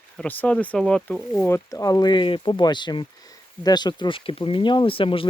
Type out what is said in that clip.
Розсади салату, от, але побачимо, дещо трошки помінялося, можливо.